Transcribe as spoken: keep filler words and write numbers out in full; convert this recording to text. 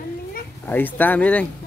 Ahí está, miren.